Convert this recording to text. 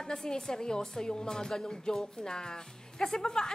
Na siniseryoso yung mga ganong joke na... Kasi pa.